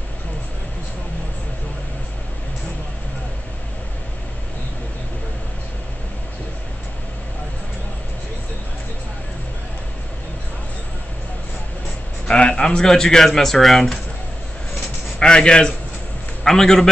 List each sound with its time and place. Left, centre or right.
12.3 s speech: centre
15.1 s speech: centre